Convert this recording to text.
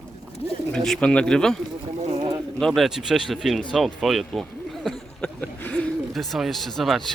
Będziesz pan nagrywał? Dobra, ja ci prześlę film, są twoje tu. Te są jeszcze, zobacz.